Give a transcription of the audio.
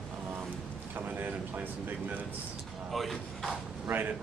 Coming in and playing some big minutes. Oh, yeah. Right.